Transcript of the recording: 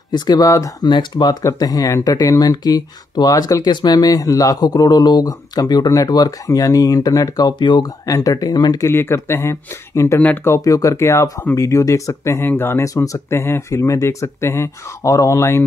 इसके बाद नेक्स्ट बात करते हैं एंटरटेनमेंट की। तो आजकल के समय में लाखों करोड़ों लोग कंप्यूटर नेटवर्क यानी इंटरनेट का उपयोग एंटरटेनमेंट के लिए करते हैं। इंटरनेट का उपयोग करके आप वीडियो देख सकते हैं, गाने सुन सकते हैं, फिल्में देख सकते हैं और ऑनलाइन।